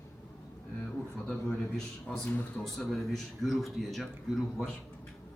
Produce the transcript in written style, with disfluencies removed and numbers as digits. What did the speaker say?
Urfa'da böyle bir azınlık da olsa böyle bir güruh diyeceğim. Güruh var.